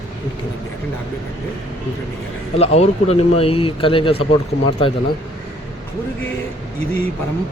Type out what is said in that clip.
Attend ಆಗಬೇಕಾಗ್ತದೆ. ಅಲ್ಲ, ಅವರು ಕೂಡ ನಿಮ್ಮ ಈ ಕಲೆಗೆ ಸಪೋರ್ಟ್ ಮಾಡ್ತಾ ಇದ್ದಾನ? ಅವರಿಗೆ ಇದು ಈ.